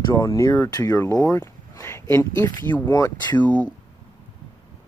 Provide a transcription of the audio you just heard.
Draw nearer to your Lord, and if you want to